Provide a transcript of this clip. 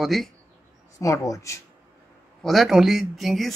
For the smartwatch. For that, only thing is